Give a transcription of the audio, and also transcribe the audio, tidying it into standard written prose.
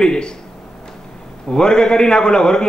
જઈશ. વર્ગ કરી નાખો એટલે વર્ગમૂળ.